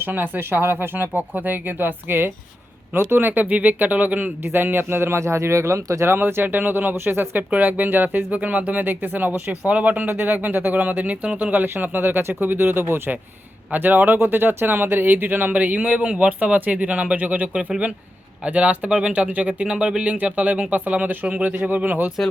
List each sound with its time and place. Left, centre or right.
0.0 s speech: right
6.1 s speech: right